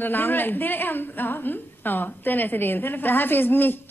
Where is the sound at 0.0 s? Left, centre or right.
Left.